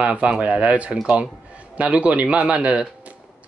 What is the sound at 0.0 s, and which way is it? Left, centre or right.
Speech, right.